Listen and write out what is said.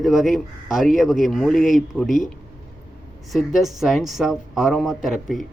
வகை அரிய வகை மூலிகை பொடி, சித்த science of aroma therapy.